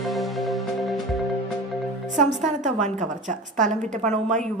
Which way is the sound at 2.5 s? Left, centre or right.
Right.